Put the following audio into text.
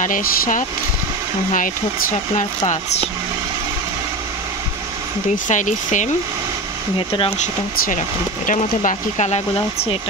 7.5, height হচ্ছে আপনার 5, দুই সাইডই সেম, ভেতরের অংশটা হচ্ছে এরকম। এটার মধ্যে বাকি কালারগুলো হচ্ছে এটা।